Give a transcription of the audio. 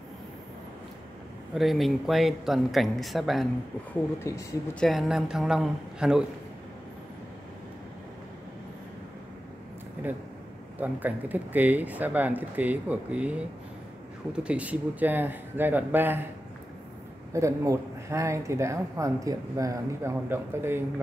Ở đây mình quay toàn cảnh sa bàn của khu đô thị Ciputra Nam Thăng Long, Hà Nội. Đây là toàn cảnh cái thiết kế sa bàn thiết kế của cái khu đô thị Ciputra giai đoạn 3. Giai đoạn 1, 2 thì đã hoàn thiện và đi vào hoạt động cách đây.